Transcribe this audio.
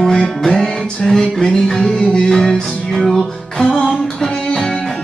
It may take many years, you'll come clean.